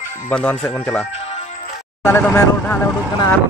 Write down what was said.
ᱵᱟᱱᱫᱳᱣᱟᱱ ᱥᱮᱫ ᱵᱚᱱ ᱪᱟᱞᱟᱜᱼᱟ᱾ ᱟᱞᱮ ᱫᱚ ᱢᱮᱱ ᱨᱳᱰ ᱦᱟᱸᱜ ᱞᱮ ᱩᱰᱩᱠ ᱠᱟᱱᱟ ᱟᱨ।